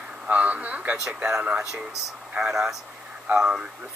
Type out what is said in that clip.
Go check that out on iTunes, Paradise.